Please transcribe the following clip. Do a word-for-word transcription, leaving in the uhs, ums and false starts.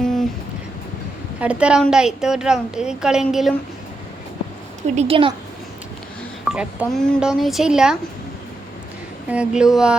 അടുത്ത റൗണ്ടായി, third round. ഈ കളിയെങ്കിലും പിടിക്കണം. കുഴപ്പം ഉണ്ടോയെന്ന് ചോദിച്ചാൽ ഇല്ല. ഗ്ലൂ.